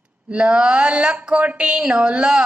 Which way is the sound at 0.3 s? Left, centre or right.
Centre.